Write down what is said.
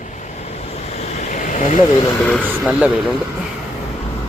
നല്ല വെയിലുണ്ട് guys, നല്ല വെയിലുണ്ട്.